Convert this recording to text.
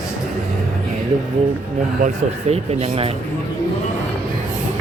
ไหนดูมุมบนสุดซิเป็นยังไง